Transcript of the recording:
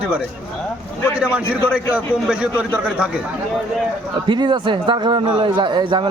পারে। প্রতিটা মানুষের ঘরে কম বেশি তরি তরকারি থাকে। ফ্রিজ আছে, তার কারণে হলো এই ঝামেলা।